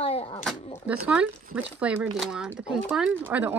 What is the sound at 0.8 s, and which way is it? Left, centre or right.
Speech, centre.